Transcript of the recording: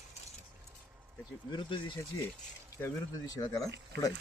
त्याची विरुद्ध दिशा जी आहे त्या विरुद्ध दिशेला त्याला खुडायचं.